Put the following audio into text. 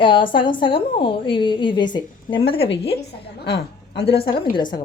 సగం సగము ఇవి వేసేయి, నెమ్మదిగా వెయ్యి. అందులో సగం, ఇందులో సగం.